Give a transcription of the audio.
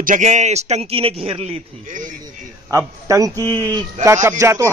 जगह इस टंकी ने घेर ली थी। अब टंकी का कब्जा तो।